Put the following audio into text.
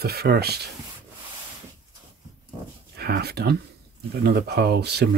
The first half done. I've got another pile similar.